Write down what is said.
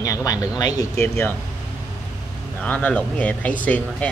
Nha, các bạn đừng lấy gì chêm vô. Đó, nó lủng vậy thấy xuyên thấy.